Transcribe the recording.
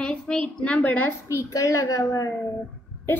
इसमें इतना बड़ा स्पीकर लगा हुआ है।